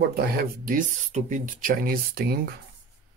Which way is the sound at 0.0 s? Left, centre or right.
Right.